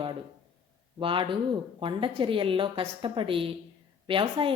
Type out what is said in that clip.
వాడు కొండ చర్యల్లో కష్టపడి వ్యవసాయం.